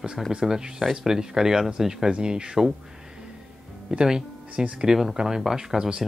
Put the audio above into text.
Características artificiais, para ele ficar ligado nessa dicasinha aí, show. E também se inscreva no canal embaixo, caso você